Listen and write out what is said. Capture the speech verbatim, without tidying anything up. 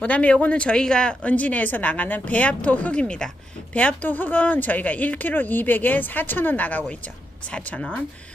그 다음에 요거는 저희가 은진에서 나가는 배합토 흙입니다. 배합토 흙은 저희가 일 킬로그램 이백에 사천 원 나가고 있죠. 사천 원.